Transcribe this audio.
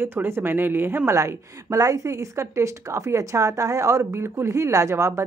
थोड़े से मैंने लिए हैं मलाई। मलाई से इसका टेस्ट काफ़ी अच्छा आता है और बिल्कुल ही लाजवाब।